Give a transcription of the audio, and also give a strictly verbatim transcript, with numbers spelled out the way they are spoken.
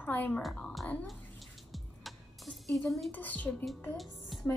Primer on. Just evenly distribute this. My